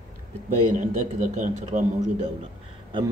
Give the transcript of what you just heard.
بتبين عندك إذا كانت ال RAM موجودة أو لا. أما.